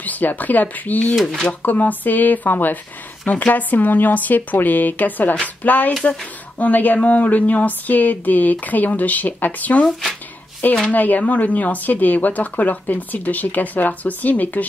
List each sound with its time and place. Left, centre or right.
0.0 s speech: left
10.9 s speech: left